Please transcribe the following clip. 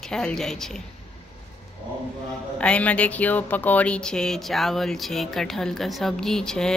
खायल जाय छै। एमे देखियो पकौड़ी छै, चावल छै, कटहल के सब्जी छै।